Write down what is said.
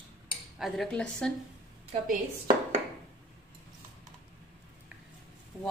अदरक लहसुन का पेस्ट।